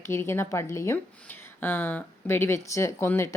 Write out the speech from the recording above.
ിരിക്കുന്ന പള്ളിയും വെടിവെച്ച് കൊന്നിട്ട.